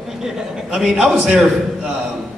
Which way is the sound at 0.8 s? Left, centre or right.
Centre.